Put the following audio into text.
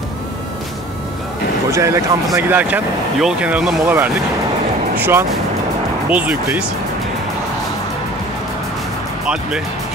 Kocayayla kampına giderken yol kenarında mola verdik. Şu an Bozüyük'teyiz. Alp ve